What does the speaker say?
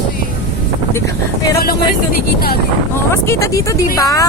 Di ka, pero Alam mo rin hindi kita. Oh, mas kita dito, di ba?